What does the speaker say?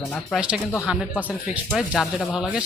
আর প্রাইসটা কিন্তু 100% fixed price, যার যেটা ভালো লাগে।